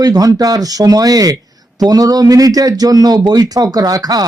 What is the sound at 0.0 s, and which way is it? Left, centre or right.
Speech, right.